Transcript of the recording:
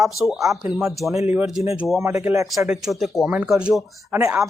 આપ સૌ આ ફિલ્મમાં જોની લીવરજીને જોવા માટે કેટલા એક્સાઇટેડ છો તે કોમેન્ટ કરજો અને આપ.